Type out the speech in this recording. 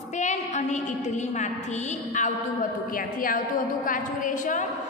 Spain અને ઇટલીમાંથી આવતું હતું. ક્યાંથી આવતું હતું કાચું રેશમ?